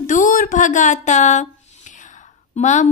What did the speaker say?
दूर भगाता। माँ।